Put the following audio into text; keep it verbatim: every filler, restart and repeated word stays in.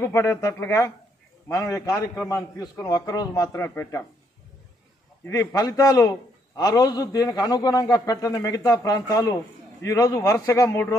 పడేటట్లుగా మనం ఈ కార్యక్రమాన్ని తీసుకుని ఒక్కరోజు మాత్రమే పెట్టాం. ఇది ఫలితాలు ఆ రోజు దీనికి అనుగుణంగా పెట్టని మిగతా ప్రాంతాలు ఈరోజు వరుసగా మూడు రోజులు.